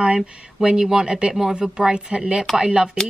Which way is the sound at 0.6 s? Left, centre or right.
Centre.